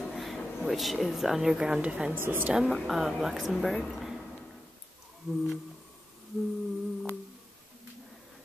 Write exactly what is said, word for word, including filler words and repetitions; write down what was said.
Which is the underground defense system of Luxembourg.